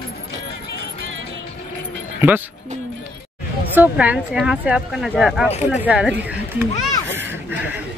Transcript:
बस। So friends, यहाँ से आपको नज़ारा दिखाती हूँ।